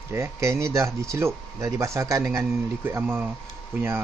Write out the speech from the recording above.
Okay, can ni dah dicelup, dah dibasahkan dengan Liquid Armor punya.